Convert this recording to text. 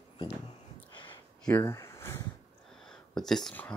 Been here with this.